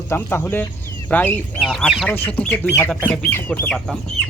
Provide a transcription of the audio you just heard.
তাহলে প্রায় 1800 থেকে 2000 টাকা বিক্রি করতে পারতাম।